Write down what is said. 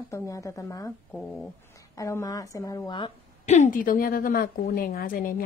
3.9အဲ့တော့မှဆရာမတို့ကဒီ3.9နဲ့50နဲ့မြ